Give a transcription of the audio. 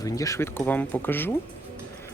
Я швидко вам покажу.